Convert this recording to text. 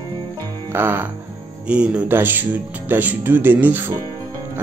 that should do the needful.